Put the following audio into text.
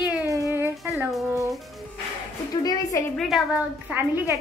Hello. So today we celebrate our family get.